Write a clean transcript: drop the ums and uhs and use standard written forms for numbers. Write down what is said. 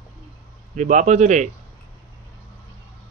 Dia buat apa tu, dek?